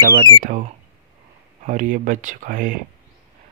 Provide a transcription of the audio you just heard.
दबा देता हूँ और ये बज चुका है।